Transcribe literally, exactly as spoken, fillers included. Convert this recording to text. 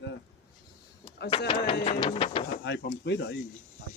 Og så, øh, Har, har I pomfritter egentlig?